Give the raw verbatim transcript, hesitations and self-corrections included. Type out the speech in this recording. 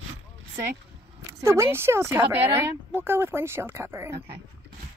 See? See The what I mean? See windshield cover. how bad I am? We'll go with windshield cover. Okay.